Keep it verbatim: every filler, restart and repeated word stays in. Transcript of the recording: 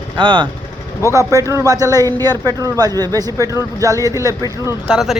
হ্যাঁ বোকা, পেট্রোল বাঁচালে ইন্ডিয়ার পেট্রোল বাঁচবে, বেশি পেট্রোল জ্বালিয়ে দিলে পেট্রোল তাড়াতাড়ি।